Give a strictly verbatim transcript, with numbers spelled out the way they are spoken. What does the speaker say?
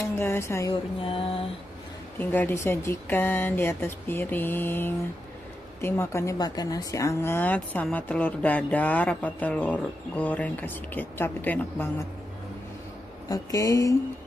Enggak, sayurnya tinggal disajikan di atas piring. Nanti makannya pakai nasi hangat sama telur dadar apa telur goreng kasih kecap, itu enak banget. Oke.